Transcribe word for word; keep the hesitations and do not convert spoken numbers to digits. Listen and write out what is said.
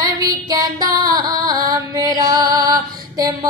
भी कहंदा मेरा ते।